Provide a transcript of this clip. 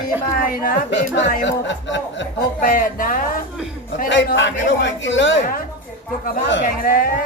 ปีใหม่นะ ปีใหม่668นะ ให้ ใส่ปาก น้องๆ ไม่ต้องไปกินเลย สุขภาพแข็งแรง